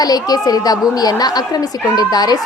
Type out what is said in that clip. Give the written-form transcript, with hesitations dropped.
ಸೇರಿದ ಭೂಮಿಯನ್ನ ಆಕ್ರಮಿಸಿಕೊಂಡಿದ್ದಾರೆ.